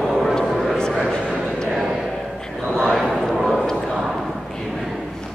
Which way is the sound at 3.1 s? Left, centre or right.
Centre.